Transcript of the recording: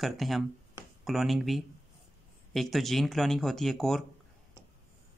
करते हैं हम क्लोनिंग भी। एक तो जीन क्लोनिंग होती है, कोर।